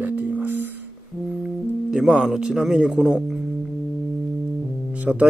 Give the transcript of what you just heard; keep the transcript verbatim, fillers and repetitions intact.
れています。で、まあ、あのちなみにこの車体。